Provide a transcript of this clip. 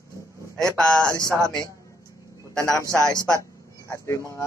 Ay, paalis na kami. Punta na kami sa spot. At yung mga